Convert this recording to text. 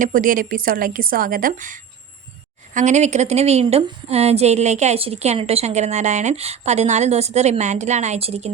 പുതിയൊരു എപ്പിസോഡിലേക്ക് സ്വാഗതം. അങ്ങനെ വിക്രത്തിനെ വീണ്ടും ജയിലിലേക്ക് അയച്ചിരിക്കുകയാണ് കേട്ടോ ശങ്കരനാരായണൻ. 14 ദിവസത്തെ റിമാൻഡിലാണ് അയച്ചിരിക്കുന്നത്.